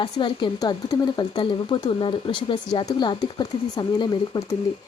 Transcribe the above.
రాశి వారికి ఎంతో అద్భుతమైన ఫలితాలను ఇవ్వబోతూ ఉన్నారు. వృషభ రాశి జాతకుల ఆర్థిక పరిస్థితి ఈ సమయంలో మెరుగుపడుతుంది.